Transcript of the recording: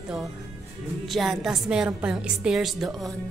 Ito. Diyan. Tapos meron pa yung stairs doon.